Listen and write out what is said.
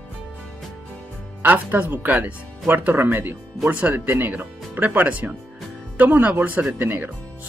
Aftas bucales. Cuarto remedio. Bolsa de té negro. Preparación. Toma una bolsa de té negro.